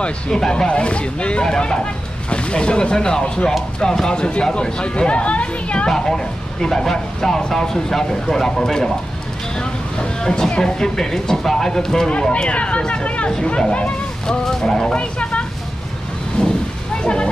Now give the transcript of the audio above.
100块而已，要200。哎，这个真的好吃哦，照烧赤小腿，喜欢啊，100块尔，100块，照烧赤小腿，够人无买的嘛？1公斤卖你100，爱阁考虑哦，这收起来，来哦。